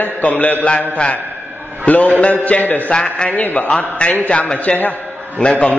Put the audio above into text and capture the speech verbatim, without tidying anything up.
កុំលើកឡើងថាលោកនឹងចេះដោយសារអញឯង បើអត់អញចាំមកចេះនឹងកុំ។